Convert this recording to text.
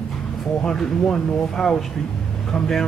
401 North Howard Street. Come down.